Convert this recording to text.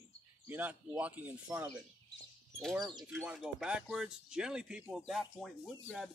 You're not walking in front of it. Or if you want to go backwards, generally people at that point would grab